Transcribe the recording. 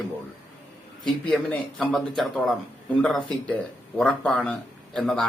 CPM-നെ സംബന്ധിച്ചിടത്തോളം കുണ്ടറ സീറ്റ് ഉറപ്പാണ് എന്നതാണ്.